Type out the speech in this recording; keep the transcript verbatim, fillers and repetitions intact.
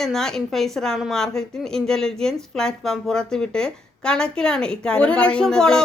എന്ന ഇൻഫൈസറാണ് marketing intelligence platform പുറത്തുവിട്ട് കണക്കിലാണ് ഇക്കാര്യം ഒരു ലക്ഷം പറയുന്നത്.